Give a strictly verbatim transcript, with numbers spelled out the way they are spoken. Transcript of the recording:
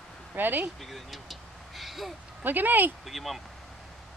Ready? Bigger than you. Look at me. Look at your mom.